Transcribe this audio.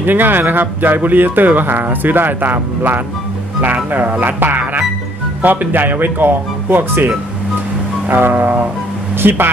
ง่ายๆนะครับใยโพลีเอสเตอร์ก็หาซื้อได้ตามร้าน ปลานะเพราะเป็นใยเอาไว้กองพวกเศษ ขี้ปลา